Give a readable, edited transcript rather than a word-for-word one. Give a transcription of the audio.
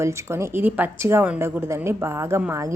ఒలుచుకొని, ఇది పచ్చిగా ఉండకూడదండి, బాగా మాగి.